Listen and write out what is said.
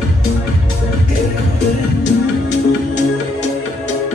(no speech)